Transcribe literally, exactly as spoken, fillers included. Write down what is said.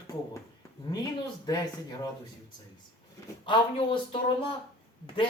Мінус десять градусів Цельсія. А в нього сторона.